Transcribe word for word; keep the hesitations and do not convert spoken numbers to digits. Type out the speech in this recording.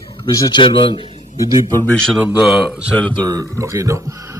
Mister Chairman, with the permission of the Senator Aquino.